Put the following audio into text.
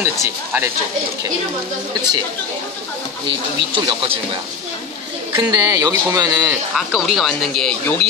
됐지? 아래쪽 이렇게. 그치? 이 위쪽 엮어주는 거야. 근데 여기 보면은 아까 우리가 만든 게 여기.